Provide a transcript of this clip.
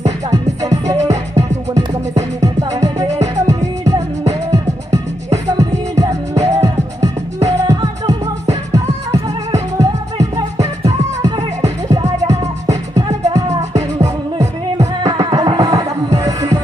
Got me sexy. So when me come, me say me up on again. I need them love. Yes, I need them love. But I don't want somebody loving everybody. I need a shy guy, the kind of guy who'll only be mine. Oh, Lord have mercy.